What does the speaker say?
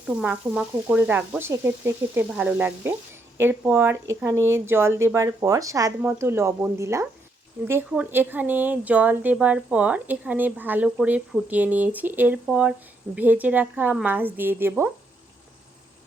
একটু মাখো মাখো করে রাখবো, সেক্ষেত্রে খেতে ভালো লাগবে। এরপর এখানে জল দেবার পর স্বাদ মতো লবণ দিলাম। দেখুন, এখানে জল দেবার পর এখানে ভালো করে ফুটিয়ে নিয়েছি। এরপর ভেজে রাখা মাছ দিয়ে দেব।